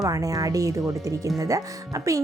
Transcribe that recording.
ആണ് ആഡ് ചെയ്ത് കൊടുത്തിരിക്കുന്നത്. അപ്പോൾ.